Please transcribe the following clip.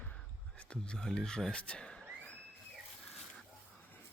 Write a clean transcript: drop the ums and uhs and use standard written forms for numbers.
Ось тут взагалі жесть.